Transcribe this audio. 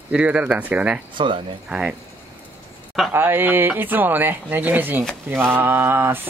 いる予定だったんですけどね。そうだね。はい。はい、いつものね、ネギみじん切りまーす。